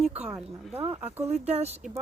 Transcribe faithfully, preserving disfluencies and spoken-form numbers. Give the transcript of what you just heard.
Унікальна, да? А коли йдеш і